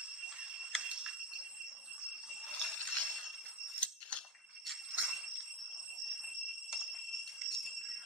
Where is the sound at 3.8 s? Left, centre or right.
Left.